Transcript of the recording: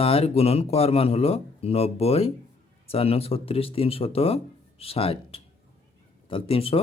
4 গুণন কর মান হলো 90, 4 নং 36, 360, তাহলে 300।